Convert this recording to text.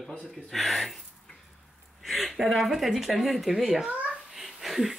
Pas cette question. La dernière fois, t'as dit que la mienne était meilleure.